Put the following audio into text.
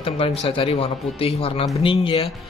Kalian bisa cari warna putih, warna bening ya.